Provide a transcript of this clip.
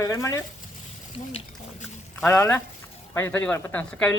હાલો હાલે, પછી થોડી વાર પતંગ સકાવી.